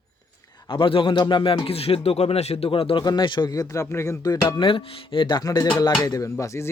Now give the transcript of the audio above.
আবার যখন আপনি আমি কিছু সেদ্ধ করবেন না, সেদ্ধ করার দরকার নাই, সেক্ষেত্রে আপনি কিন্তু এটা আপনার এই ঢাকনাটা জায়গায় লাগাই দেবেন, বাস ইজি।